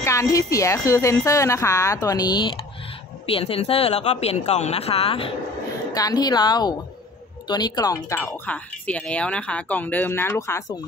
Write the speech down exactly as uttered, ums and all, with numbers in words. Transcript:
การที่เสียคือเซ็นเซอร์นะคะ ตัวนี้ เปลี่ยนเซ็นเซอร์แล้วก็เปลี่ยนกล่องนะคะ การที่เรา ตัวนี้กล่องเก่าค่ะ เสียแล้วนะคะ กล่องเดิมนะลูกค้าส่ง